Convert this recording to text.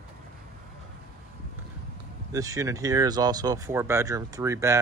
This unit here is also a 4-bedroom, 3-bath.